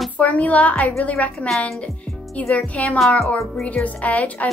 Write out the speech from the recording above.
Formula, I really recommend either KMR or Breeder's Edge. I